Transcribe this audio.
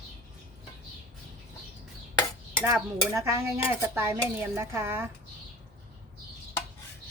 ลาบหมูนะคะ ง่ายๆสไตล์แม่เนียมนะคะ